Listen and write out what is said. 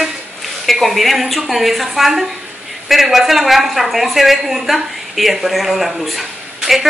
Que combine mucho con esa falda, pero igual se las voy a mostrar cómo se ve junta y después regalo la blusa. Esta